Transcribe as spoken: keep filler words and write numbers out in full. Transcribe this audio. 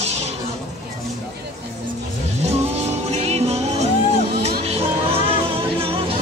감사합니다.